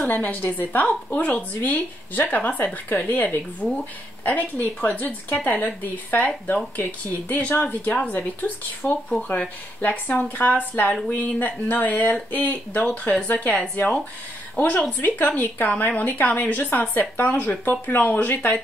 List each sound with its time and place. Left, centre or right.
0.1 s speech: left
12.8 s speech: left